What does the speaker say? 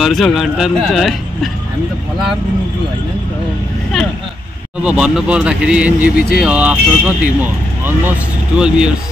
छ घन्टा हुन्छ है। हामी त फलामको मुटु होइन नि त। अब भन्नुपर्दाखेरि एनजेपी चाहिँ आफ्टर कति म अलमोस्ट 12 इयर्स।